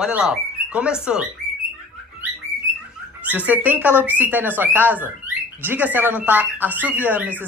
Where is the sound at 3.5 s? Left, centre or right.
Centre.